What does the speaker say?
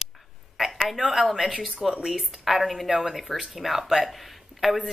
I know elementary school at least. I don't even know when they first came out, but I was a